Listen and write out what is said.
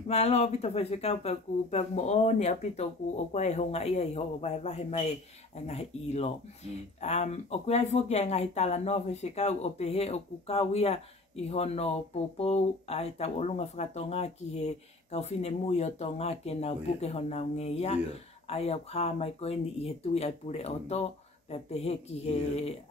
Mālō ʻaupito Faifekau, pea ʻoku moʻoni ʻaupito ʻoku ʻi ai e houngaʻia ʻi hoʻo vahevahe mai ʻa e ngaahi ʻilo. ʻOku ʻi ai foki ʻa e ngaahi talanoa Faifekau ʻo pehē ʻoku kau ia ʻi hono poupou ʻa e tauʻolunga fakatonga ki he kau finemui ʻo Tonga ke nau puke honau ngeia. ʻA ia ʻoku hā mai ko eni ʻi he tui ʻa e Puleʻoto, pea pehē ki he